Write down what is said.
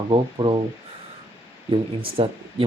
GoPro, yung